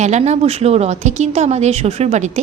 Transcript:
মেলা না বসলেও রথে কিন্তু আমাদের শ্বশুর বাড়িতে।